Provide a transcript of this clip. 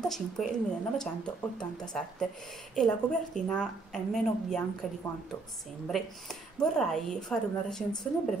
E il 1987 e la copertina è meno bianca di quanto sembri. Vorrei fare una recensione breve.